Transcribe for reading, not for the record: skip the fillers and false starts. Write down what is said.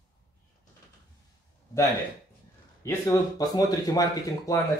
Далее. Если вы посмотрите маркетинг-план.